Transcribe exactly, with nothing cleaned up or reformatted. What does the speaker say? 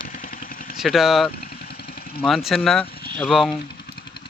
সেটা মানছেন না এবং।